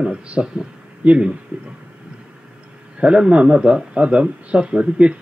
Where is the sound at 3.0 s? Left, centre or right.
Right.